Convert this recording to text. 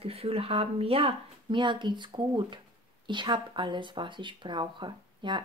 Gefühl haben, ja, mir geht's gut, ich habe alles, was ich brauche. Ja,